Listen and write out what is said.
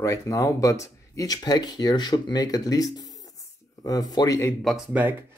right now, but each pack here should make at least 48 bucks back.